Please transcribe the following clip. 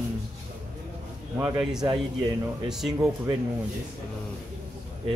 Mwagaliza Idi eno esinga okuba ennungi.